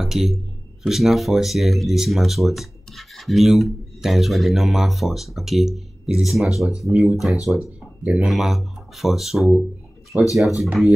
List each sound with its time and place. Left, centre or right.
0.0 s speech: centre
8.0 s speech: centre
8.3 s speech: centre
10.1 s speech: right
10.6 s speech: centre